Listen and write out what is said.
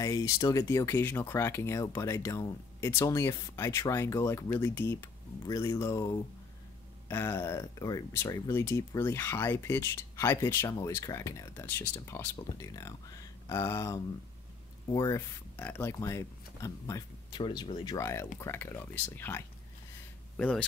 I still get the occasional cracking out, but I don't. It's only if I try and go like really deep, really low, or sorry, really deep, really high pitched. High pitched, I'm always cracking out. That's just impossible to do now. Or if like my throat is really dry, I will crack out, obviously. Hi. Willow is.